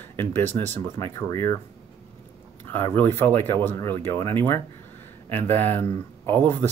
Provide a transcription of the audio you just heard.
in business and with my career. I really felt like I wasn't really going anywhere. And then all of the